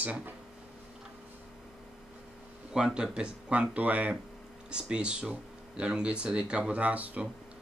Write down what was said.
Quanto è spesso la lunghezza del capotasto.